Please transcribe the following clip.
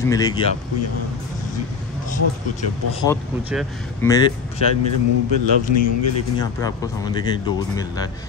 मिलेगी आपको यहाँ, बहुत कुछ है, बहुत कुछ है। शायद मेरे मुंह पे लफ्ज़ नहीं होंगे, लेकिन यहाँ पे आपको सामान देखें डोर मिल रहा है।